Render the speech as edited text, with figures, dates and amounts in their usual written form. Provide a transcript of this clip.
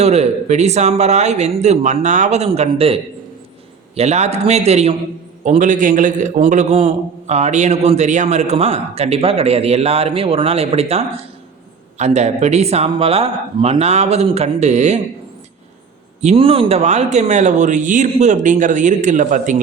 ஒரு பிடி சாம்பராய் வெந்து மண்ணாவதும் கண்டு, எல்லாத்துக்குமே தெரியும். உங்களுக்கு எங்களுக்கு உங்களுக்கும் அடியனுக்கும் தெரியாமல் இருக்குமா? கண்டிப்பாக கிடையாது. எல்லாருமே ஒரு நாள் எப்படித்தான் அந்த பிடி சாம்பலாக மண்ணாவதும் கண்டு இன்னும் இந்த வாழ்க்கை மேலே ஒரு ஈர்ப்பு அப்படிங்கிறது இருக்குல்ல பார்த்தீங்களா?